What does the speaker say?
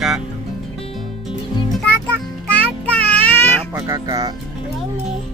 Kak. Kakak, kakak. Kenapa kakak? Ini.